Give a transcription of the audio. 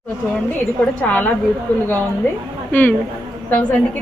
So చూడండి, ఇది కూడా చాలా బ్యూటిఫుల్ గా ఉంది. 1000 కి.